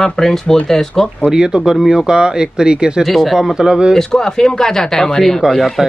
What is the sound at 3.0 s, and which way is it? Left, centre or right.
Speech, centre.